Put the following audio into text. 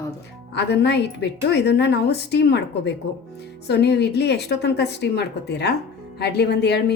ಅದನ್ನು ಇಟ್ಬಿಟ್ಟು ಇದನ್ನು ನಾವು ಸ್ಟೀಮ್ ಮಾಡ್ಕೋಬೇಕು. ಸೊ ನೀವು ಇಡ್ಲಿ ಎಷ್ಟೋ ತನಕ ಸ್ಟೀಮ್ ಮಾಡ್ಕೋತೀರಾ, ಹಾರ್ಡ್ಲಿ ಒಂದು 7.